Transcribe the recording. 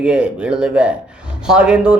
ಬೀಳಲಿವೆ. ಹಾಗೆಂದು.